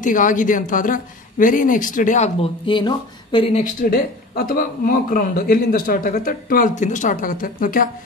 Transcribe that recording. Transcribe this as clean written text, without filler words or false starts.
ಆಗಿದೆ ಅಂತಾದರೆ very next day ಆಗ್ಬೋದು. ಏನು very next day ಅಥವಾ ಮಾಕ್ ರೌಂಡ್ ಎಲ್ಲಿಂದ ಸ್ಟಾರ್ಟ್ ಆಗುತ್ತೆ? 12th start ಆಗುತ್ತೆ. ಓಕೆ.